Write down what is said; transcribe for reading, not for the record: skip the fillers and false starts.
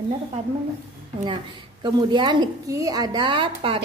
Bener Padma. Nah, kemudian niki ada.